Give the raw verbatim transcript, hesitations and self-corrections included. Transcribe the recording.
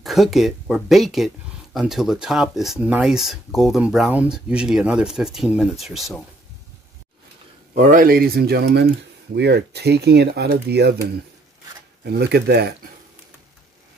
Cook it or bake it until the top is nice golden brown, usually another fifteen minutes or so. All right, ladies and gentlemen, we are taking it out of the oven, and look at that.